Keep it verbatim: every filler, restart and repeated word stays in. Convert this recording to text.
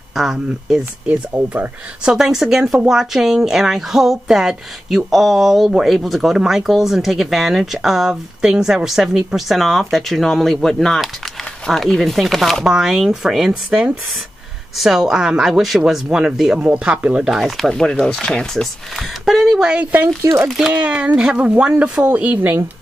um, is, is over. So thanks again for watching, and I hope that you all were able to go to Michael's and take advantage of things that were seventy percent off that you normally would not, uh, even think about buying, for instance. So, um, I wish it was one of the more popular dies, but what are those chances? But anyway, thank you again. Have a wonderful evening.